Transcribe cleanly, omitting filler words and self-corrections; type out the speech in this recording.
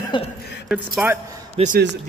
Good spot. This is